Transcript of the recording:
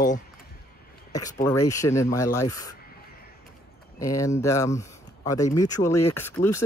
Exploration in my life. And are they mutually exclusive?